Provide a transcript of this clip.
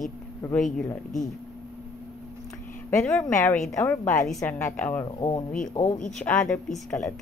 Regularly. When we're married, our bodies are not our own. We owe each other physical.